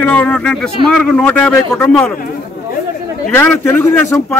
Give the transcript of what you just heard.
ఉన్నటువంటి సుమారు 150 కుటుంబాలు ఈవేళ తెలుగుదేశం.